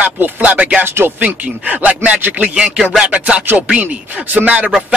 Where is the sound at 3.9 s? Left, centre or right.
Right.